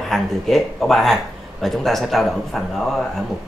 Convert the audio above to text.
Hàng thừa kế có ba hàng và chúng ta sẽ trao đổi cái phần đó ở một.